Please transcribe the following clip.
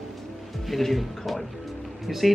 呢個豬肉蓋。You see?